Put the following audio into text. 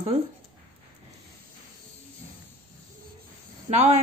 Now I